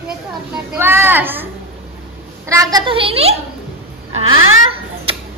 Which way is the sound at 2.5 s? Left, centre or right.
Centre.